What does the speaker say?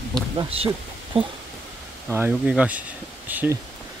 뭐더라? 실폭포? 아, 여기가.